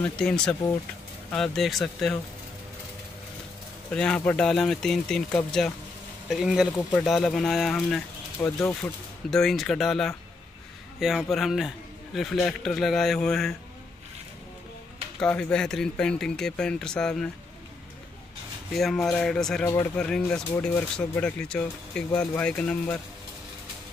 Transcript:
में 3 सपोर्ट आप देख सकते हो। और यहाँ पर डाला में 3-3 कब्जा और एंगल के ऊपर डाला बनाया हमने और 2 फुट 2 इंच का डाला। यहाँ पर हमने रिफ्लेक्टर लगाए हुए हैं। काफ़ी बेहतरीन पेंटिंग के पेंटर साहब ने। ये हमारा एड्रेस है रबड़ पर rings body workshop बड़कली चौक, इकबाल भाई का नंबर।